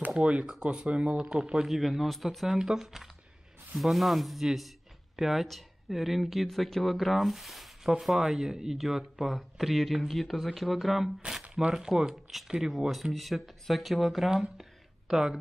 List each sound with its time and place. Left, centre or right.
0.2 s speech: right
1.6 s speech: centre
14.6 s a sound: centre